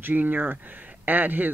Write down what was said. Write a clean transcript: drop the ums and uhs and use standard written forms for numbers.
Jr. at his